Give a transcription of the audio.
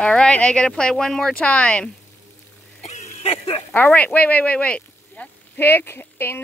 All right, now you got to play one more time. All right, wait, wait, wait, wait. Yes? Pick